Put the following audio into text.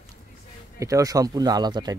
এটাও সম্পূর্ণ আলাদা টাইপ।